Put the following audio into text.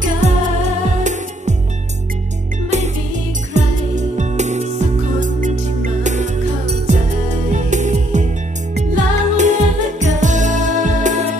เกิน ไม่มีใคร สักคนที่มาเข้าใจ ลางเลือนเหลือเกิน